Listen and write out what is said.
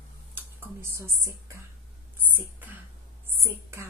Começou a secar, secar, secar.